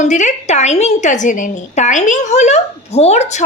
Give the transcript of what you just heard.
মন্দিরের টাইমিংটা জেনে নিই। টাইমিং হলো ভোর